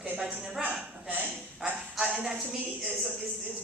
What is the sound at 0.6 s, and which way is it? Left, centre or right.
Speech, right.